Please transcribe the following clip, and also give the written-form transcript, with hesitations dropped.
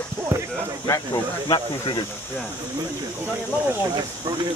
Natural sugars. Yeah.